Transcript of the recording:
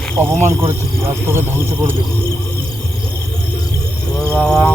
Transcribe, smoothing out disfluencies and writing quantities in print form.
অপমান করেছিলি, আজ তোকে ধ্বংস করে দেবো। তোর বাবা।